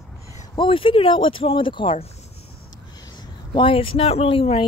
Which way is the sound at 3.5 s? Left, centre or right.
Left.